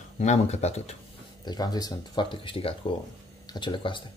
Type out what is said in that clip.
N-am încăpea tot. Deci v-am zis, sunt foarte câștigat cu acele coaste.